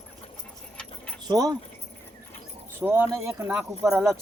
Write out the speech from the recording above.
100 100 અને એક નાક ઉપર અલગ.